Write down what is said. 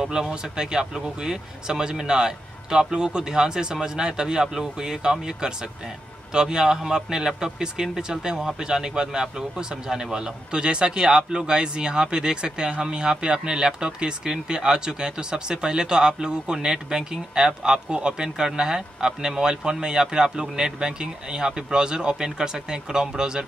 Problem हो सकता है कि आप लोगों को ये समझ में ना आए, तो आप लोगों को ध्यान से समझना है, तभी आप लोगों को ये काम ये कर सकते हैं। तो अभी हम अपने लैपटॉप की स्क्रीन पे चलते हैं, वहाँ पे जाने के बाद मैं आप लोगों को समझाने वाला हूँ। तो जैसा कि आप लोग गाइज यहाँ पे देख सकते हैं, हम यहाँ पे अपने लैपटॉप की स्क्रीन पे आ चुके हैं। तो सबसे पहले तो आप लोगों को net banking app आपको ओपन करना है अपने मोबाइल फ़ोन में, या फिर आप लोग नेट बैंकिंग यहाँ पे ब्राउज़र ओपन कर सकते हैं, क्रोम ब्राउज़र।